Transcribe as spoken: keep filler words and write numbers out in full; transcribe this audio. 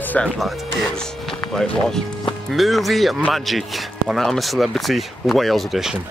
That is where it was. Movie magic on I'm a Celebrity Wales edition.